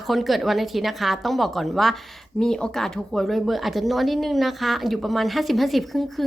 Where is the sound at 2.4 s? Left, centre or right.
Centre.